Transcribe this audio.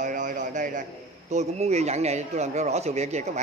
Rồi, đây đây. Tôi cũng muốn ghi nhận này, tôi làm cho rõ sự việc về các bạn.